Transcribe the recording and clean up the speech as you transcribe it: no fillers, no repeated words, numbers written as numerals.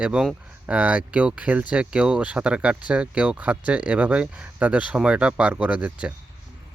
এবং কেউ খেলছে, কেউ সাঁতার কাটছে, কেউ খাচ্ছে, এভাবেই তাদের সময়টা পার করে দিচ্ছে।